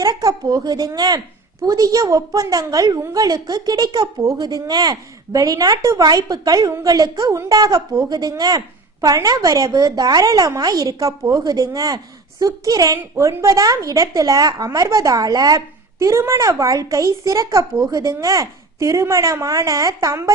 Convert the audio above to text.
சிறக்க போகுதுங்க. புதிய ஒப்பந்தங்கள் உங்களுக்கு கிடைக்க போகுதுங்க. வெளிநாட்டு வாய்ப்புகள் உங்களுக்கு உண்டாக போகுதுங்க. பணவரவு தாராளமா இருக்க போகுதுங்க. சுக்கிரன் 9ஆம் இடத்துல அமர்வதால திருமண வாழ்க்கை சிறக்க போகுதுங்க. திருமணமான